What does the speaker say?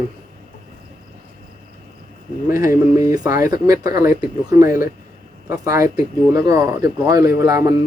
ไม่ให้มันมีทรายสักเม็ดสักอะไรติดอยู่ข้างในเลย ถ้าทรายติดอยู่แล้วก็เรียบร้อยเลยเวลามัน